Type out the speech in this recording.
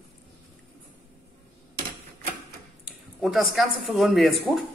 Und das Ganze verrühren wir jetzt gut.